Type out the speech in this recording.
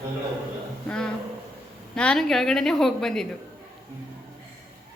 ಹಾಂ, ನಾನು ಕೆಳಗಡೆನೆ ಹೋಗಿ ಬಂದಿದ್ದು.